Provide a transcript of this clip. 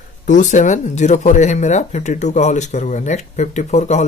2704, यही मेरा 52 का होल स्क्वायर हुआ। नेक्स्ट 54 का होल।